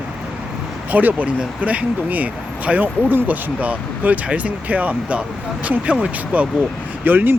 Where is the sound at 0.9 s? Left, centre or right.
Right.